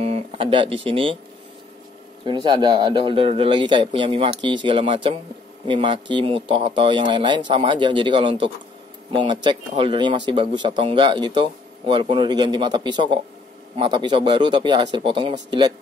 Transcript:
ada di sini. Sebenarnya ada holder-holder lagi kayak punya Mimaki segala macam, Mimaki, Mutoh atau yang lain-lain sama aja. Jadi kalau untuk mau ngecek holdernya masih bagus atau enggak gitu, walaupun udah diganti mata pisau, kok mata pisau baru tapi hasil potongnya masih jelek.